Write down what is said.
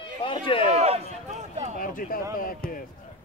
Bardziej! Bardziej, tak, tak jest.